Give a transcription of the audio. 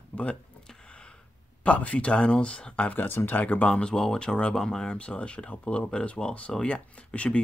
But pop a few Tylenols. I've got some Tiger Balm as well, which I'll rub on my arm, so that should help a little bit as well. So yeah, we should be